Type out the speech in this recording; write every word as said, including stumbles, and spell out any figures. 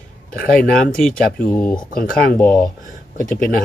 ตะไคร่น้ำที่จับอยู่ข้างๆบ่อก็จะเป็นอา